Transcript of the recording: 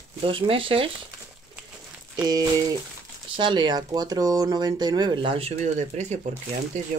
2 meses. Sale a 4,99, la han subido de precio porque antes yo